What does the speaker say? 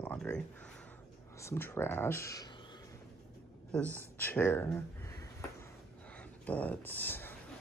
Laundry, some trash, his chair, but.